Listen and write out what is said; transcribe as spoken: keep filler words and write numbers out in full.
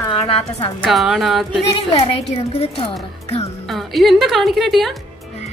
കാണാത്ത സംഭവം. കാണാത്തൊരു വെറൈറ്റി. നമുക്കിത് തുറക്കാം. ആ, അയ്യോ, എന്താ കാണിക്കണ ടിയാ?